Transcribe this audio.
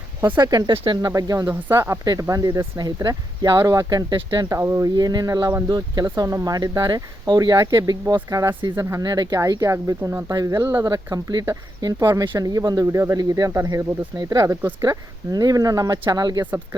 ಹೊಸ ಕಂಟೆಸ್ಟೆಂಟ್ನ ಬಗ್ಗೆ ಒಂದು ಹೊಸ ಅಪ್ಡೇಟ್ ಬಂದಿದೆ ಸ್ನೇಹಿತರೆ. ಯಾರು ಆ ಕಂಟೆಸ್ಟೆಂಟ್, ಅವರು ಏನೇನೆಲ್ಲ ಒಂದು ಕೆಲಸವನ್ನು ಮಾಡಿದ್ದಾರೆ, ಅವ್ರು ಯಾಕೆ big boss Kannada season 12ಕ್ಕೆ ಆಯ್ಕೆ ಆಗಬೇಕು ಅನ್ನುವಂತಹ ಇವೆಲ್ಲದರ ಕಂಪ್ಲೀಟ್ ಇನ್ಫಾರ್ಮೇಷನ್ ಈ ಒಂದು ವಿಡಿಯೋದಲ್ಲಿ ಇದೆ ಅಂತ ಹೇಳ್ಬೋದು ಸ್ನೇಹಿತರೆ. ಅದಕ್ಕೋಸ್ಕರ ನೀವಿನ್ನು ನಮ್ಮ ಚಾನಲ್ಗೆ ಸಬ್ಸ್ಕ್ರೈಬ್.